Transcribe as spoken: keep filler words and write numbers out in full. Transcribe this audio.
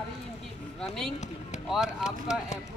इनकी रनिंग और आपका।